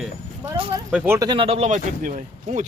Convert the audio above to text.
બરોબર. ભાઈ, પોલીસ સ્ટેશનના ડબલામાં કરી દે ભાઈ. હું.